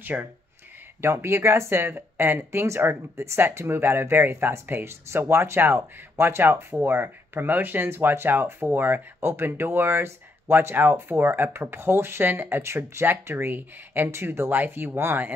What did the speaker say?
Don't be aggressive, and things are set to move at a very fast pace. So watch out. Watch out for promotions. Watch out for open doors. Watch out for a propulsion, a trajectory into the life you want.